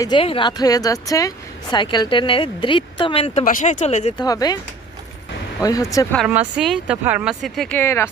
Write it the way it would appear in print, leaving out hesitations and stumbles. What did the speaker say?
এই যে রাত হয়ে যাচ্ছে, সাইকেল টেনে দ্রুত বাসায় চলে যেতে হবে। ওই হচ্ছে ফার্মাসি। তো ফার্মাসি থেকে।